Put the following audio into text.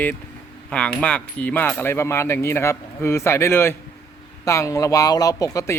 ห่างมากถี่มากอะไรประมาณอย่างนี้นะครับ คือใส่ได้เลย ตั้งระวาล์วเราปกติ